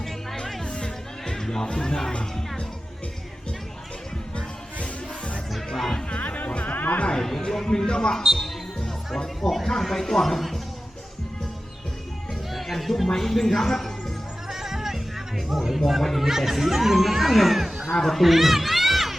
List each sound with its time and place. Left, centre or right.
0.0 s music: centre
0.6 s music: left
4.4 s music: left
5.5 s music: centre
6.1 s music: left
7.3 s speech: centre
7.9 s a man's voice: left
9.1 s speech: centre
12.3 s music: centre
13.1 s speech: centre
14.5 s music: centre
15.4 s speech: centre